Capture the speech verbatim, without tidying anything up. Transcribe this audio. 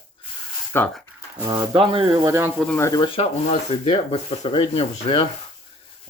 Так, е, даний варіант водонагрівача у нас йде безпосередньо вже.